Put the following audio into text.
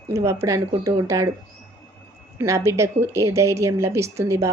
నువ్వు అప్పుడు అనుకుంటూ ఉంటాడు, నా బిడ్డకు ఏ ధైర్యం లభిస్తుంది.